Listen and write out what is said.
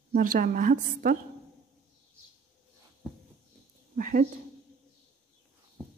نرجع مع هاد السطر واحد.